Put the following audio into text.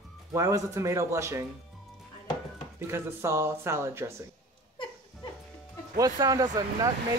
Why was the tomato blushing? I don't know. Because it saw salad dressing. What sound does a nut make?